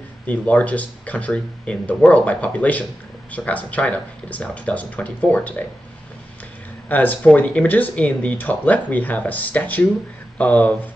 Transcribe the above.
the largest country in the world by population, surpassing China. It is now 2024 today. As for the images in the top left, we have a statue of